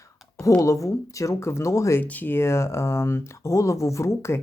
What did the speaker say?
Голову, чи руки в ноги, чи голову в руки.